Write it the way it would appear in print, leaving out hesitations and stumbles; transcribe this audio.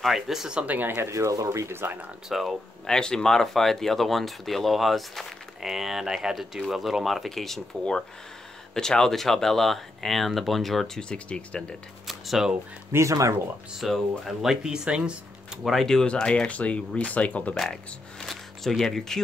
Alright, this is something I had to do a little redesign on. So I actually modified the other ones for the Alohas, and I had to do a little modification for the Ciao, the Ciao Bella, and the Bonjour 260 Extended. So these are my roll-ups. So I like these things. What I do is I actually recycle the bags. So you have your Q.